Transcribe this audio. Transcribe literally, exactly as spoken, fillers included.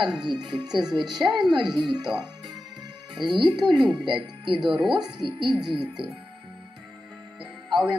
Так, дітки, це, звичайно, літо. Літо люблять і дорослі, і діти. Але